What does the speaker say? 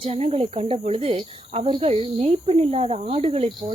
ஜனங்களை கண்டபொழுது அவர்கள் மேய்ப்பனில்லாத ஆடுகளைப் போல.